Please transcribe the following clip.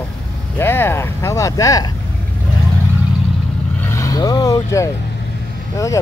Yeah, how about that? Go, Jay. Now look at